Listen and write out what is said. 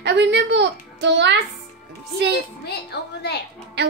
I remember the last thing. He just went over there. And